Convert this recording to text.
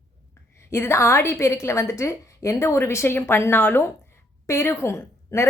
இதுதான் ஆடி பெருக்கில் வந்துட்டு எந்த ஒரு விஷயம் பண்ணாலும் பெருகும்.